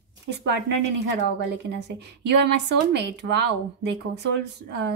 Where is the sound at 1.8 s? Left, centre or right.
Right.